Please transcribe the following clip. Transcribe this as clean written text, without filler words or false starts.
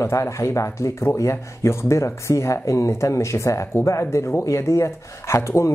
وتعالى هيبعت لك رؤية يخبرك فيها ان تم شفائك، وبعد الرؤية ديت هتقوم.